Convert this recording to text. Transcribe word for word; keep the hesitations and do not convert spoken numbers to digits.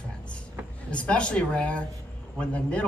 Friends. Especially rare when the middle.